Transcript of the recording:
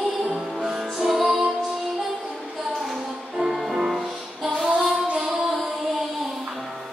작지만 꿈꿔왔던 너와 나의.